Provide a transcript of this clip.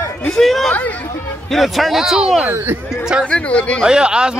You see that? He done turned into one. Turned into a demon. Oh yeah, Osmo.